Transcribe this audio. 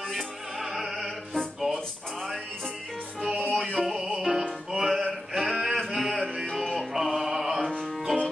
God's tidings to you wherever you are. God.